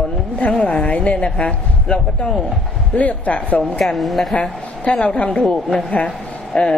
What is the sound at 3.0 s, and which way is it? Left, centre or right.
Speech, left.